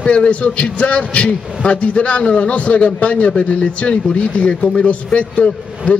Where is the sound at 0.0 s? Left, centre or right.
Left.